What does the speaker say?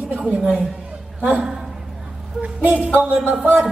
นี่เป็นคนยังไง ฮะ นี่เอาเงินมาฟาด